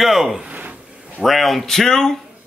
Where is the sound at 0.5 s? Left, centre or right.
Right.